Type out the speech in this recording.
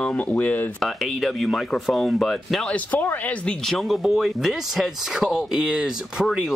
With AEW microphone. But now, as far as the Jungle Boy, this head sculpt is pretty